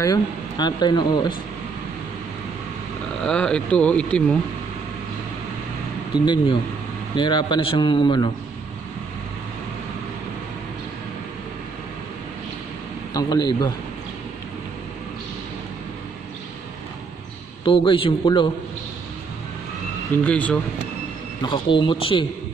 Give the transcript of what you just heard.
Ayun, hanap tayo ng OS. Ah, ito oh, itim oh. Tignan nyo. Nahirapan na siyang umano. Tangkal na iba. Ito guys, yung pula oh. Yun guys oh. Nakakumot siya eh.